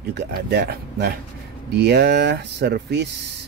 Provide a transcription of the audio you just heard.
Juga ada. Nah, dia servis.